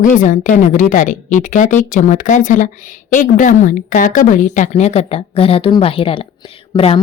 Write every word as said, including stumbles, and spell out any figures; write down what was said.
जण त्या नगरीत आले. इतक्यात एक चमत्कार झाला. एक ब्राह्मण काकबळी टाकण्याकरता घरातून बाहेर आला. ब्राह्मण.